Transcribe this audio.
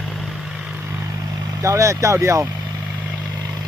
เจ้าแรกเจ้าเดียว